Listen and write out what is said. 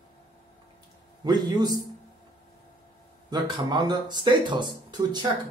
We use the command status to check